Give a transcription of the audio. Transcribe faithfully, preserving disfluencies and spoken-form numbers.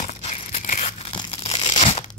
(no speech)